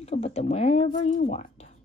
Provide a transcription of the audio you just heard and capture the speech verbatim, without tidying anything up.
You can put them wherever you want.